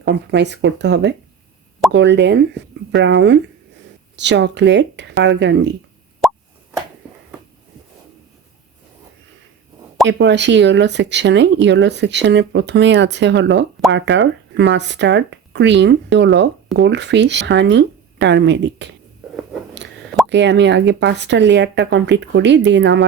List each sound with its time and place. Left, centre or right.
0.0 s speech: right
6.2 s plop: centre
10.1 s speech: right
20.3 s speech: right